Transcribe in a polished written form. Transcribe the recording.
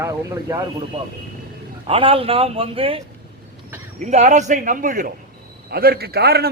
உங்களுக்கு யார் கொடுப்பா? ஆனால் நாம் இந்த அரசை நம்புகிறோம். அதற்கு காரணம்.